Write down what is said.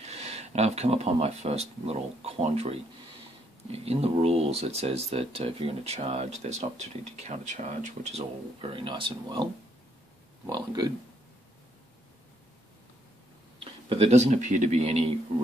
Now I've come upon my first little quandary. In the rules it says that if you're going to charge, there's an opportunity to countercharge, which is all very nice and well and good. But there doesn't appear to be any